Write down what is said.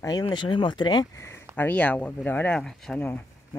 Ahí donde yo les mostré había agua, pero ahora ya no.